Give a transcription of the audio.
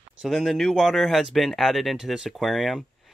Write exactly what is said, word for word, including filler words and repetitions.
So then the new water has been added into this aquarium.